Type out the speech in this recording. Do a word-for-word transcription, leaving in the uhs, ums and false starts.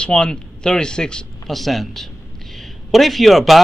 One, thirty-six percent. What if you are